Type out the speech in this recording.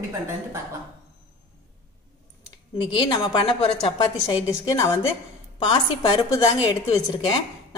எப்படி பண்ணுறேன்ட்டு பார்க்கலாம். இன்றைக்கி நம்ம பண்ண போகிற சப்பாத்தி சைட் டிஷ்க்கு நான் வந்து பாசி பருப்பு தாங்க எடுத்து வச்சுருக்கேன்.